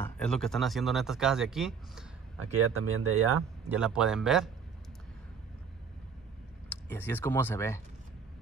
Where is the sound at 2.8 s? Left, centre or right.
Right.